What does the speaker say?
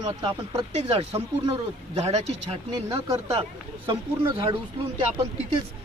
आपण प्रत्येक झाड संपूर्ण झाडाची छाटणी न करता संपूर्ण झाड उचलून ते आपण तिथेच.